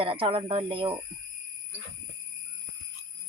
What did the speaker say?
ചോളുണ്ടോ ഇല്ലയോ.